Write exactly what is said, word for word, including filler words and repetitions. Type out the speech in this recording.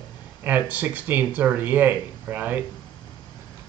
at sixteen thirty-eight, right?